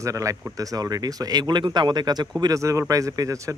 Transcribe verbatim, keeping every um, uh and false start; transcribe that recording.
যারা লাইভ করতেছে already. So এগুলো কিন্তু আমাদের কাছে খুবই রিজনেবল প্রাইসে পেয়ে যাচ্ছেন।